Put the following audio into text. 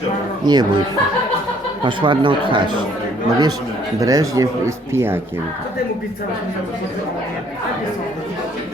Nie bój się. Masz ładną twarz. Bo wiesz, Breżniew jest pijakiem.